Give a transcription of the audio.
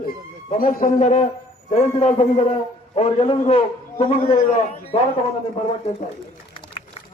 ರಮೇಶ್ ಬಂದಿದ್ದಾರೆ, ಜಯಂತಿಲಾಲ್ ಬಂದಿದ್ದಾರೆ. ಅವರಿಗೆಲ್ಲರಿಗೂ ತುಂಬ ಸ್ವಾಗತವನ್ನು ನಿಮ್ಮ ಪರವಾಗಿ ಕೇಳ್ತಾ ಇದ್ದೀನಿ.